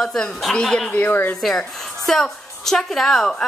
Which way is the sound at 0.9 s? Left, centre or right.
Left.